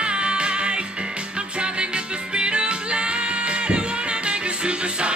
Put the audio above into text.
I'm traveling at the speed of light. I wanna make a supersonic.